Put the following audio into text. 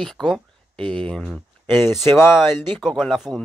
Disco, se va el disco con la funda.